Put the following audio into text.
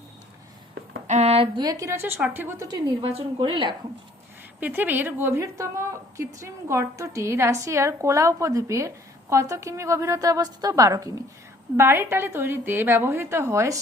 দুয়ে কি রয়েছে? সঠিক উত্তরটি নির্বাচন করে লেখো। পৃথিবীর গভীরতম কৃত্রিম গর্তটি রাশিয়ার কোলা উপদ্বীপের কত কিমি গভীরতা অবস্থিত? 12 কিমি। বাড়ির টালি তৈরিতে ব্যবহৃত হয়।